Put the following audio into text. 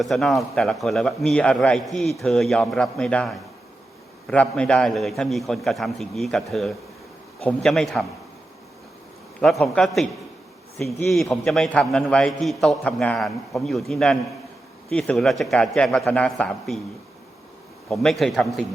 Personal แต่ละคนแล้วว่ามีอะไรที่เธอยอมรับไม่ได้ รับไม่ได้เลย ถ้ามีคนกระทำสิ่งนี้กับเธอ ผมจะไม่ทำแล้วผมก็ติดสิ่งที่ผมจะไม่ทำนั้นไว้ที่โต๊ะทำงาน ผมอยู่ที่นั่นที่ศูนย์ราชการแจ้งวัฒนะ3 ปี ผมไม่เคยทำสิ่ง